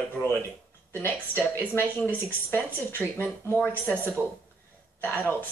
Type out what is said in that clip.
Grinding. The next step is making this expensive treatment more accessible. The adult